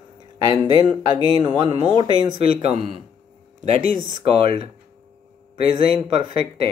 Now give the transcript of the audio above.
And then again one more tense will come, that is called present perfect.